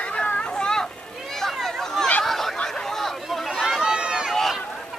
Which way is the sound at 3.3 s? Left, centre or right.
Centre.